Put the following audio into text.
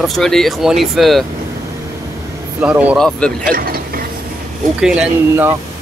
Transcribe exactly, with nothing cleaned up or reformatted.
عرفتوا عليه اخواني في في الهروره في باب الحد. وكاين عندنا.